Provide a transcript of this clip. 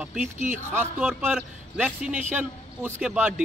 Puppies की ख़ास तौर पर वैक्सीनेशन, उसके बाद।